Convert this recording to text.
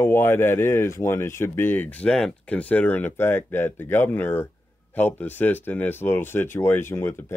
Why that is when it should be exempt, considering the fact that the governor helped assist in this little situation with the